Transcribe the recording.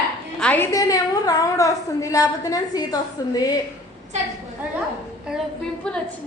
అయితేనేమో రాముడు వస్తుంది, లేకపోతే నేను సీత వస్తుంది. పింపుల్ వచ్చింది.